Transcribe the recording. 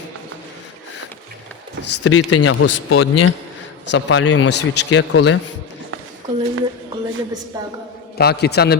Стрітення Господнє. Запалюємо свічки, коли? Коли небезпека. Так, і ця